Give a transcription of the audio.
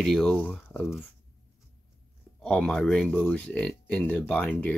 Video of all my rainbows in the binder.